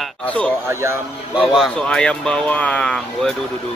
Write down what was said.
Bakso ayam bawang. Bakso ayam bawang. Waduh, duh.